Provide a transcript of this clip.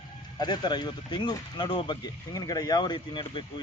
ಅದೇ ಥರ ಇವತ್ತು ತೆಂಗು ನಡುವ ಬಗ್ಗೆ, ತೆಂಗಿನ ಗಿಡ ಯಾವ ರೀತಿ ನೆಡಬೇಕು.